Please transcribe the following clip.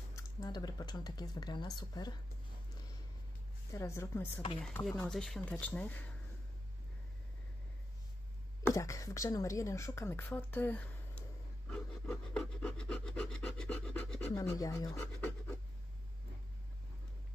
Na dobry początek jest wygrana, super. Teraz zróbmy sobie jedną ze świątecznych. I tak, w grze numer 1 szukamy kwoty. Mamy jajo.